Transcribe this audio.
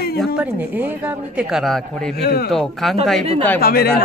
やっぱりね、映画見てからこれ見ると感慨深いものがある。